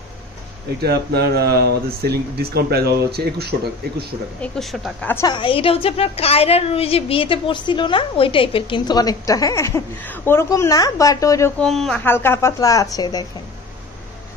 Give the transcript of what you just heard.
এটা আপনার আমাদের selling discount price হবে হচ্ছে 2100 টাকা, 2100 টাকা। 2100 টাকা। আচ্ছা, এটা হচ্ছে আপনার কায়রার ওই যে বিয়েতে পড়ছিল না, ওই টাইপের কিন্তু অনেকটা, হ্যাঁ ওরকম না, বাট ওইরকম হালকা পাতলা আছে দেখেন।